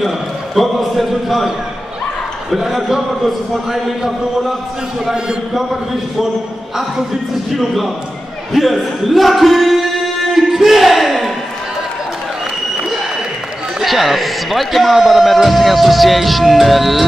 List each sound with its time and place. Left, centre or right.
0.6 s speech: centre
2.5 s speech: centre
7.5 s speech: centre
10.3 s a sound: centre
13.7 s speech: centre